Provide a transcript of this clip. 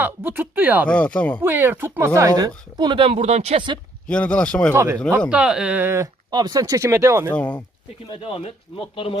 Bu tuttu ya abi. Ha, tamam. Bu eğer tutmasaydı bunu ben buradan kesip Yeniden aşama tabii. yapacaktın öyle mi? Hatta abi sen çekime devam et. Tamam. Çekime devam et. Notlarımı